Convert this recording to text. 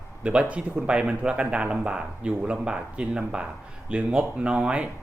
หรือว่าที่ที่คุณไปมันทุรกันดารลำบาก อยู่ลำบากกินลำบาก หรืองบน้อย